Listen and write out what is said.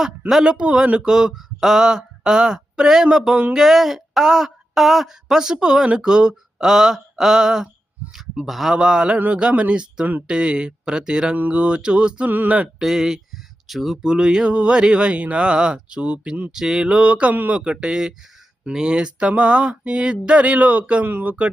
నలుపు అనుకో, ఆ ఆ ప్రేమ పొంగే, ఆ ఆ పసుపు అనుకో, ఆ ఆ భావాలను గమనిస్తుంటే ప్రతి రంగు చూస్తున్నట్టే, చూపులు ఎవ్వరివైనా చూపించే లోకం ఒకటే, నేస్తమా ఇద్దరి లోకం ఒకటే.